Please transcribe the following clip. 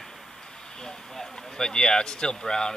But yeah, it's still brown.